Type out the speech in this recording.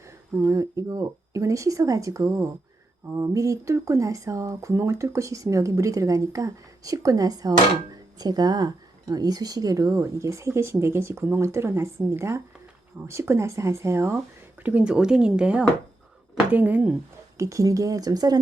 이거는 씻어가지고 미리 뚫고 나서 구멍을 뚫고 씻으면 여기 물이 들어가니까 씻고 나서 제가 이쑤시개로 이게 3개씩 4개씩 구멍을 뚫어 놨습니다. 씻고 나서 하세요. 그리고 이제 오뎅인데요. 오뎅은 이렇게 길게 좀 썰어.